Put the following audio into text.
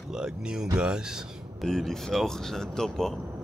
Like new, guys. Hier, die velgen zijn top, hoor.